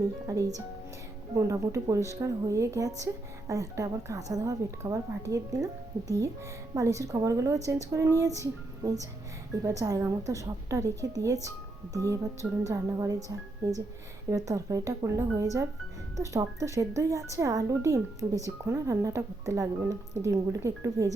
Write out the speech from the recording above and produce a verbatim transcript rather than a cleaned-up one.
আর এই যে মোটামুটি পরিষ্কার হয়ে গেছে। আর একটা আবার কাঁচা ধোয়া বেড কভার পাঠিয়ে দিলাম, দিয়ে বালিশের কভারগুলোও চেঞ্জ করে নিয়েছি। এই যে এবার জায়গা মতো সবটা রেখে দিয়েছি, দিয়ে এবার চলুন রান্নাঘরে যাই। এই যে এবার তরকারিটা করলে হয়ে যাবে। তো সব তো সেদ্ধই আছে, আলু ডিম, বেশিক্ষণ আর রান্নাটা করতে লাগবে না। ডিমগুলোকে একটু ভেজে।